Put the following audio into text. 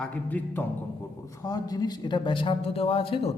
আগে বৃত্ত অঙ্কন করব। সহজ জিনিস, এটা ব্যাসার্ধ দেওয়া আছে তো।